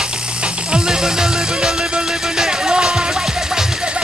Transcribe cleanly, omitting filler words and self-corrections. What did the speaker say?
I'm living it, living it, living, living it large.